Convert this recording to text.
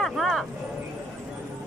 हाँ।